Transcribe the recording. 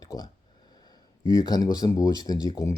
유익한 것은 무엇이든지.